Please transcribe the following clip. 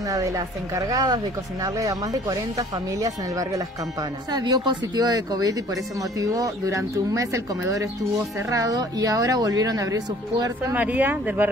Una de las encargadas de cocinarle a más de 40 familias en el barrio Las Campanas. Ella dio positivo de COVID y por ese motivo durante un mes el comedor estuvo cerrado y ahora volvieron a abrir sus puertas. Soy María, del barrio.